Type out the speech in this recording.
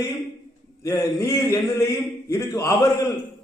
நீர் என்னிலையும் இருக்கு. அவர்கள்.